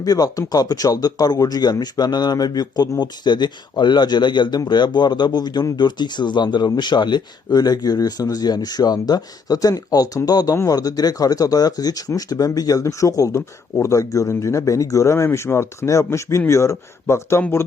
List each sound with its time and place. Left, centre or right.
0.0 s speech: left